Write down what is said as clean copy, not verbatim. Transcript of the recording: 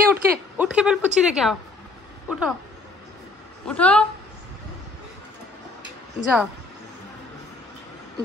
उठ के पहले पुच्छी दे के आओ। उठो उठो, जाओ।